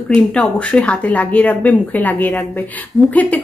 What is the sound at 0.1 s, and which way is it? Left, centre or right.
A woman's voice, centre.